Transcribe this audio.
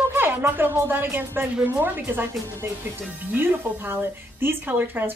Okay, I'm not going to hold that against Benjamin Moore because I think that they've picked a beautiful palette. These color transfers